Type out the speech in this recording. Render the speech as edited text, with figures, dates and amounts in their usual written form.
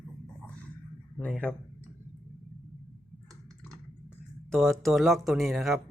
นี่ครับ ตัวล็อกตัวนี้นะครับ